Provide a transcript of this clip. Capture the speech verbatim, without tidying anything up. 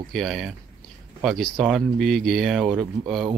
के आए हैं, पाकिस्तान भी गए हैं और।